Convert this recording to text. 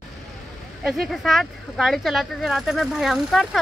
इसी के साथ गाड़ी चलाते चलाते मैं भयंकर।